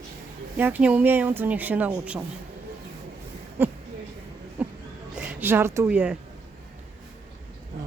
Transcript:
Jak nie umieją, to niech się nauczą. Żartuję.